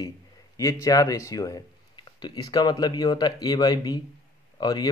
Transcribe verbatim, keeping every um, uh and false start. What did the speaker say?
ये चार रेशियो हैं। तो इसका मतलब ये होता है ए बाई बी और ये।